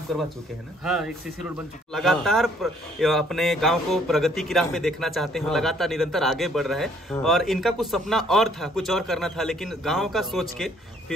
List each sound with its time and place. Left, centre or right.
0.8 s speech: centre